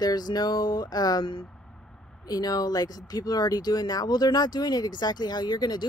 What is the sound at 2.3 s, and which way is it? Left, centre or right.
Speech, left.